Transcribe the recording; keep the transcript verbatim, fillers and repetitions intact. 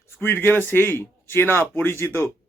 Squid গেমে সেই চেনা পরিচিত।